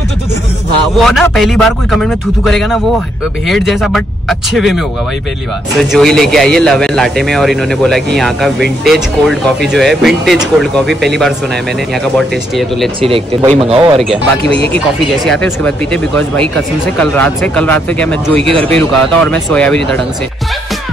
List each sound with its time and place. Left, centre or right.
0.9 s a man's voice: centre
13.0 s speech: centre
14.7 s a man's voice: centre
18.4 s speech: centre
18.8 s a man's voice: centre